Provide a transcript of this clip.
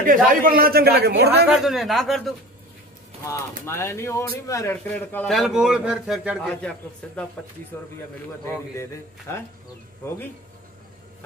लगे साई पर ना चंगे लगे मोड़। हाँ कर दो, ना कर दो। हाँ, मैं नहीं, वो नहीं, मैं रेड़क रेड़क वाला। चल बोल फिर सिर चढ़ के। चक सिद्धा 2500 रुपया मिलूगा, देनी दे दे। हैं, हो गई।